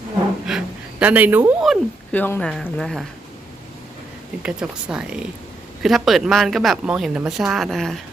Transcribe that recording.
ด้านในนู้นคือห้องน้ำนะคะ เป็นกระจกใส คือถ้าเปิดม่านก็แบบมองเห็นธรรมชาตินะคะ